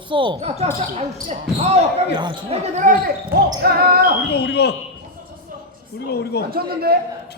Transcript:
없어. 자, 아유 씨. 아우, 까비. 야, 이제 내려야지. 어, 야, 야, 야. 우리가. 안 쳤는데?